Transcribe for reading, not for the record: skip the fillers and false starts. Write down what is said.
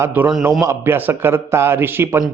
ધોરણ 9માં અભ્યાસ કરતા ઋષિ.